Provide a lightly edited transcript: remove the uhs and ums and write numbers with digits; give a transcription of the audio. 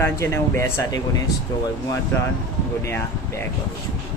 છે ને હું બે સાથે ગુણીશ, તો વર્ગમૂળમાં 3 ગુણ્યા 2 કરું છું.